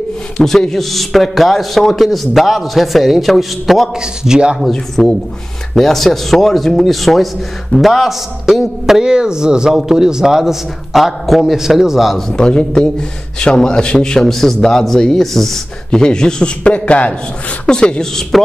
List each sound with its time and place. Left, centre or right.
0.4 s a man's voice: centre
4.0 s a man's voice: centre
4.6 s a man's voice: centre
12.3 s a man's voice: centre
15.9 s a man's voice: centre